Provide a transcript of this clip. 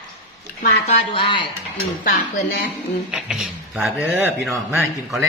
มาต่อดูอ้ายฝากเพิ่นแน่ ฝากเด้อพี่น้องมากินข้าวแล